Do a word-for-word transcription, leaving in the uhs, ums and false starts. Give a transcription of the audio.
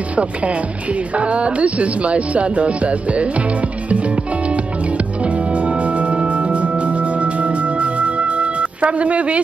It's okay. Uh, this is my son, Osaze. From the movies.